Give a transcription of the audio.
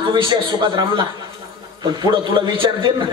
तू विषय सुखात रमला, पण पुढं तुला विचारते ना.